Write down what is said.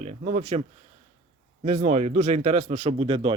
Ну, в общем, не знаю, дуже інтересно, що буде далі.